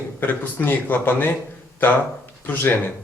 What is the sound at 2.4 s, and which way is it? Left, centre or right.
Speech, left.